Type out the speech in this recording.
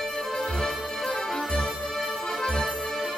(no speech)